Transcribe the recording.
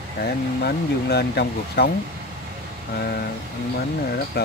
Để anh Mến vươn lên trong cuộc sống. Anh Mến rất là.